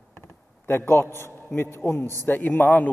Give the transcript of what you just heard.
Der Gott mit uns, der Immanuel.